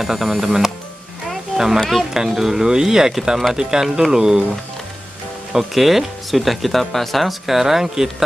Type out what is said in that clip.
Teman-teman, kita matikan dulu. Iya, kita matikan dulu. Oke, sudah kita pasang. Sekarang kita